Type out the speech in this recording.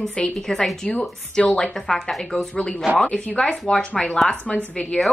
Because I do still like the fact that it goes really long. If you guys watch my last month's video,